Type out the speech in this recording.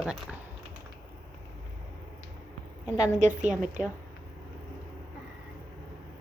എന്താന്ന് ഗസ് ചെയ്യാൻ പറ്റുമോ?